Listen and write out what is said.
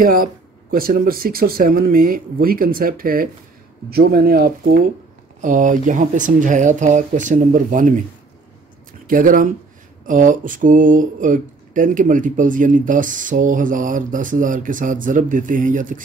आप question number 6 और 7 में वही कंसेप्ट है जो मैंने आपको यहाँ पे समझाया था क्वेश्चन नंबर 1 में कि अगर हम उसको 10 के मल्टीपल्स यानी 10, 100, 1000, 10,000 के साथ ज़रब देते हैं या।